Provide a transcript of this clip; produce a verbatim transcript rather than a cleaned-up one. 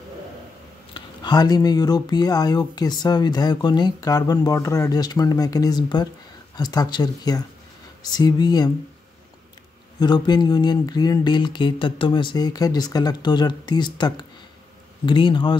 हाल ही में यूरोपीय आयोग के सह विधायकों ने carbon border adjustment mechanism पर हस्ताक्षर किया। C B M European Union Green Deal के तत्वों में से एक है, जिसका लक्ष्य दो हज़ार तीस तक ग्रीन हाउस।